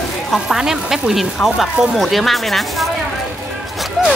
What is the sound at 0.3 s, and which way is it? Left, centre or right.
Speech, centre.